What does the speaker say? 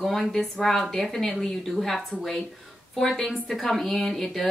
Going this route, definitely you do have to wait for things to come in. It